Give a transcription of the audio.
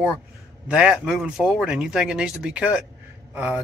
that moving forward and you think it needs to be cut,